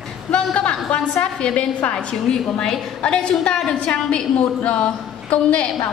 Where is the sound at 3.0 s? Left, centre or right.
Centre.